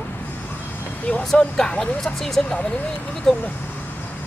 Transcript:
Thì họ sơn cả vào những cái sắt xi, sơn cả vào những cái thùng này.